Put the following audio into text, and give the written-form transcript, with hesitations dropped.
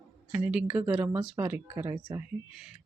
आणि डिंक गरमच बारीक करायचा आहे.